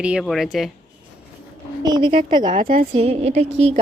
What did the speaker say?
বেরিয়ে পড়েছে। এইদিকে একটা গাছ আছে, এটা কি?